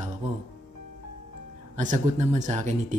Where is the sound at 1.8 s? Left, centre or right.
Right.